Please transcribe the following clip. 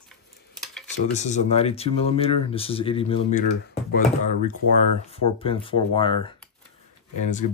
So this is a 92 millimeter, this is 80 millimeter, but I require 4-pin, 4-wire, and it's gonna